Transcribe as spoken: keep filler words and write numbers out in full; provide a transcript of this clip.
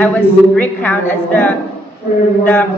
I was recrowned as the the.